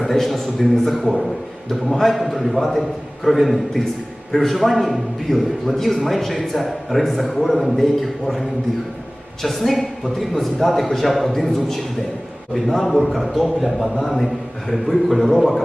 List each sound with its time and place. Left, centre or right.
0.0 s a man's voice: centre